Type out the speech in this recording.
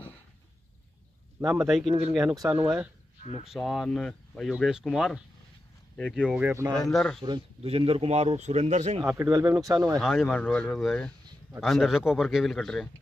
नाम बताइए, किन किन के यहाँ नुकसान हुआ है? नुकसान भाई योगेश कुमार, एक ही हो गए अपना द्विजेंद्र कुमार और सुरेंद्र सिंह। आपके ट्यूबवेल पे नुकसान हुआ है? हाँ जी, हमारे ट्यूबवेल पे हुआ है। अंदर से copper cable cut रहे हैं।